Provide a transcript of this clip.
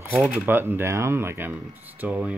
Hold the button down like I'm still holding.